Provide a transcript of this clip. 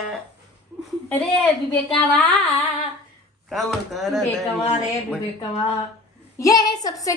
अरे विवेकावा। काम कर। विवेकवा रे विवेकवा, ये है सबसे।